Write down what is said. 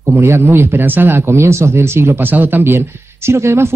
Comunidad muy esperanzada a comienzos del siglo pasado también, sino que además